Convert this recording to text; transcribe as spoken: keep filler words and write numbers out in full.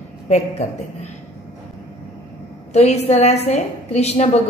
Pack कर देना है। तो इस तरह से कृष्ण भगवान।